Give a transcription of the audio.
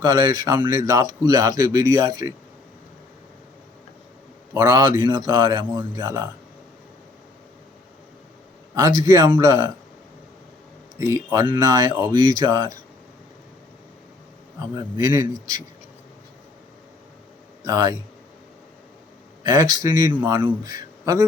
কালের সামনে দাঁত খুলে হাতে বেরিয়ে আসে। পরাধীনতার এমন জ্বালা। আজকে আমরা এই অন্যায় অবিচার আমরা মেনে নিচ্ছি। তাই এক শ্রেণীর মানুষ তাদের।